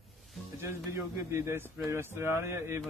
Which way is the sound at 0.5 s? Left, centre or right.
Right.